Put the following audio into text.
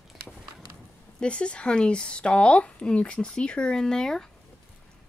This is Honey's stall, and you can see her in there.